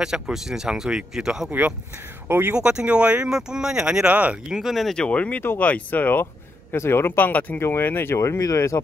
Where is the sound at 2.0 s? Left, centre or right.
Right.